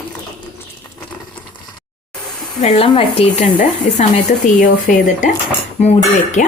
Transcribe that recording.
വെള്ളം വറ്റിയിട്ടുണ്ട്. ഈ സമയത്ത് തീ ഓഫ് ചെയ്തിട്ട് മൂടി വെക്കുക.